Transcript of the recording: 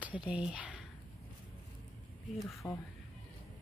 Today. Beautiful.